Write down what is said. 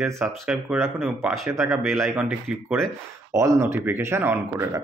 Subscribe করে রাখুন এবং পাশে থাকা বেল আইকনটি ক্লিক করে all notification on করে রাখুন।